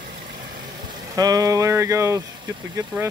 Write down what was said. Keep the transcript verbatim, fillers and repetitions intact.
Oh, there he goes. Get the get the rest.